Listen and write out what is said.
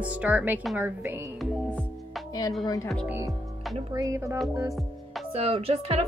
Start making our veins. And we're going to have to be kind of brave about this. So just kind of